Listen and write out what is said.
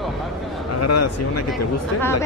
Agarra así una que te guste.